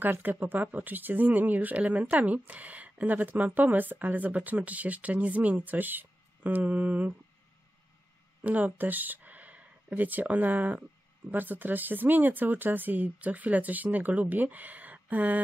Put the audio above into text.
Kartkę pop-up, oczywiście z innymi już elementami. Nawet mam pomysł, ale zobaczymy, czy się jeszcze nie zmieni coś. No też, wiecie, ona bardzo teraz się zmienia cały czas i co chwilę coś innego lubi.